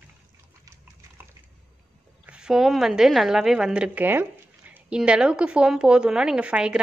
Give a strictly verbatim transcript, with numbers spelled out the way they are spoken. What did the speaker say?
Foam வந்து நல்லாவே வந்திருக்கு. இந்த அளவுக்கு ஃபோம் போதும்னா நீங்கள் ஃபைவ் கிராம்.